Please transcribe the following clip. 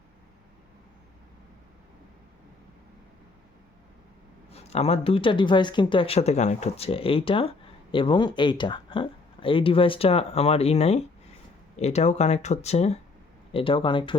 আমার দুইটা ডিভাইস কিন্তু একসাথে কানেক্ট হচ্ছে, এইটা এবং এইটা। হ্যাঁ, এই ডিভাইসটা আমার নাই, এটাও কানেক্ট হচ্ছে, এটাও কানেক্ট।